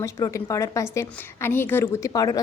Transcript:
Protein powder पाजते आणि ही घरगुती powder.